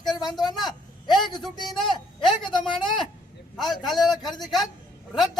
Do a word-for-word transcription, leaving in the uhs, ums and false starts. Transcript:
शेतकरी बांधवांना एकजुटीने, एक दमाने हा झालेला खरेदी खत रद्द.